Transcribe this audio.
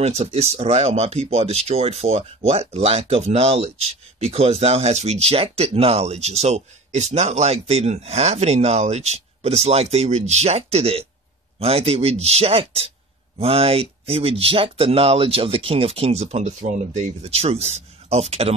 Of Israel, my people are destroyed for what? Lack of knowledge, because thou hast rejected knowledge. So it's not like they didn't have any knowledge, but it's like they rejected it, right? They reject, right? They reject the knowledge of the King of Kings upon the throne of David, the truth of Kedem.